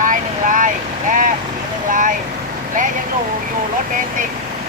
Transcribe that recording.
ายหนึ่งรายและหญิงหนึ่งราย และยังอยู่รถเบสิก